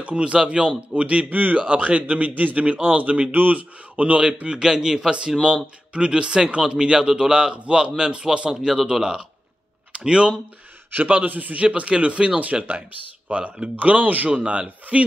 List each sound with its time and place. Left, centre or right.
0.0 s a man's voice: right
1.3 s speech: right
1.6 s a man's voice: right
4.6 s a man's voice: centre
5.9 s a man's voice: right
8.5 s a man's voice: centre
9.9 s speech: right
10.9 s a man's voice: right
13.7 s speech: right
14.3 s a man's voice: right